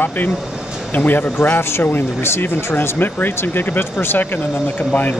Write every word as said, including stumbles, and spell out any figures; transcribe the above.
Dropping, and we have a graph showing the receive and transmit rates in gigabits per second and then the combined.